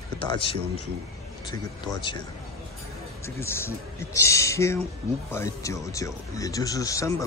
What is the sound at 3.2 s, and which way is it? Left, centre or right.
Speech, centre.